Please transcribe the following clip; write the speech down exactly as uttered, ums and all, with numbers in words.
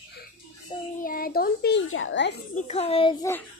So yeah, don't be jealous because.